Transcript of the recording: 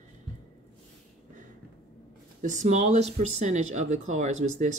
The smallest percentage of the cards was this